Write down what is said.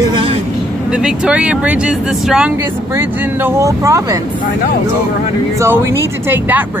The Victoria Bridge is the strongest bridge in the whole province. I know, it's over 100 years old. So we need to take that bridge.